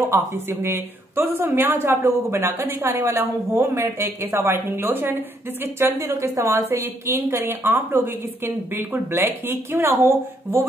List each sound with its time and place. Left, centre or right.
0.1 s a woman's voice: right
6.1 s a woman's voice: right